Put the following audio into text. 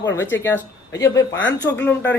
પણ વચ્ચે ક્યાં હજી ભાઈ 500 કિલોમીટર.